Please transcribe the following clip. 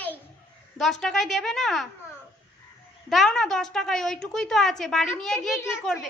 10 টাকায় দেবে না? দাও না 10 টাকায়, ওইটুকুই তো আছে, বাড়ি নিয়ে গিয়ে কি করবে?